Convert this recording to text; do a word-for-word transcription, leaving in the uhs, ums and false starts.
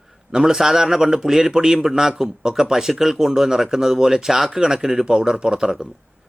നമ്മൾ സാധാരണ പണ്ട് പുളിയരിപ്പൊടിയും പിണ്ണാക്കും ഒക്കെ പശുക്കൾക്ക് കൊണ്ടുവന്ന് ഇറക്കുന്നത് പോലെ ചാക്ക് കണക്കിനൊരു പൗഡർ പുറത്തിറക്കുന്നു.